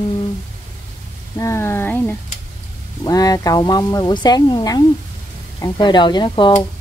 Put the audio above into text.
nó ấy nữa. Cầu mong buổi sáng nắng ăn phơi đồ cho nó khô.